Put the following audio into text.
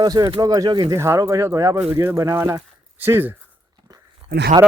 કરશો એટલો કરશો કે એનાથી સારો કરશો તો આપણે વિડીયો બનાવવાના સીઝ અને સારો.